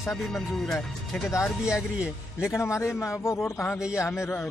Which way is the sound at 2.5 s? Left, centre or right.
Left.